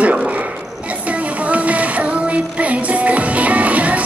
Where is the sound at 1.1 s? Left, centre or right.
Right.